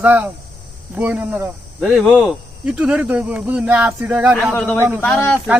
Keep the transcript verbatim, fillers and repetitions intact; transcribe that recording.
যা বইন আপনারা। দেরি হবো। একটু দেরি তো হইবো, বুঝুন না, আর সিটা গাড়ি। আমার তো ভাই একটু তাড়া আছে।